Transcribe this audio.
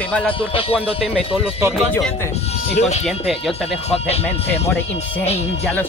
Va la tuerca cuando te meto los tornillos. Inconsciente. Inconsciente, yo te dejo demente, more insane, ya lo